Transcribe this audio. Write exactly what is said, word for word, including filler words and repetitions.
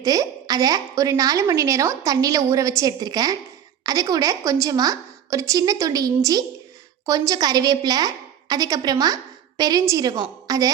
அதை ஒரு நாலு மணி நேரம் தண்ணியில் ஊற வச்சு எடுத்திருக்கேன். அது கூட கொஞ்சமாக ஒரு சின்ன துண்டு இஞ்சி, கொஞ்சம் கருவேப்பிலை, அதுக்கப்புறமா பெருஞ்சீரகம் அதை.